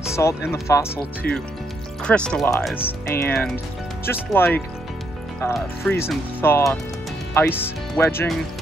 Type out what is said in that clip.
Salt in the fossil to crystallize, and just like freeze and thaw ice wedging.